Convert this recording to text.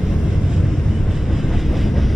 (no speech)